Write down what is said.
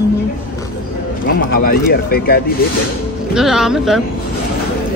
I'ma holla at you, he had a fake ID that day. That's all I'm gonna say.